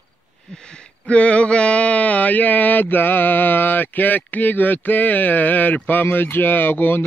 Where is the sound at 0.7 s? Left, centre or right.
Left.